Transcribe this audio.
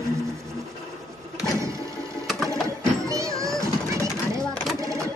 あれは。